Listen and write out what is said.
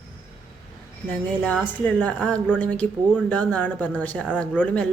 പിന്നെ അങ്ങനെ ലാസ്റ്റിലുള്ള ആ അഗ്ലോണിമയ്ക്ക് പൂവുണ്ടാവുമെന്നാണ് പറഞ്ഞത്. പക്ഷേ അത് അഗ്ലോണിമ.